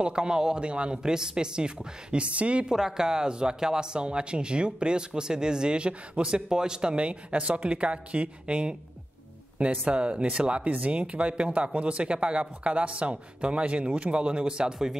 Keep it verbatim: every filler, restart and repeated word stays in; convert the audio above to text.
Colocar uma ordem lá num preço específico e se por acaso aquela ação atingir o preço que você deseja, você pode também, é só clicar aqui em nessa, nesse lapisinho que vai perguntar quanto você quer pagar por cada ação. Então imagina, o último valor negociado foi vinte.